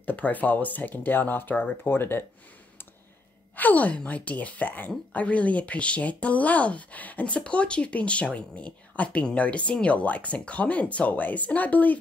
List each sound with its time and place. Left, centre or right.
0.0 s speech: left
3.5 s speech: left